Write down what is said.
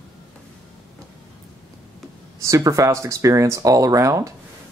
Super fast experience all around.